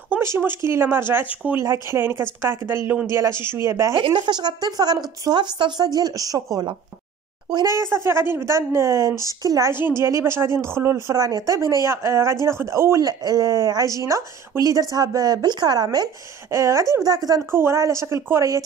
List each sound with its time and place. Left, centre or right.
0.2 s speech: right
4.0 s a woman's voice: right
7.6 s speech: right
9.7 s speech: right
11.1 s speech: right
13.0 s a woman's voice: right
16.5 s a woman's voice: right
17.0 s a woman's voice: right
17.5 s speech: right